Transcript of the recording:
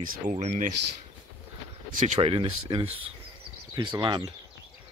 All in this, situated in this piece of land.